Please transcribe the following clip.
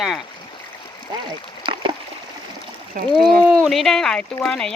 ได้ สอง อู้ ตัว นี่ได้หลายตัวไหน